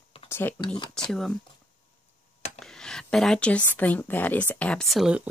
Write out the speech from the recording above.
technique to them. But I just think that is absolutely